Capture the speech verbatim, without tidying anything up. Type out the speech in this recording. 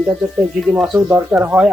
তিনটা চারটা কেজি মাছও দরকার হয়।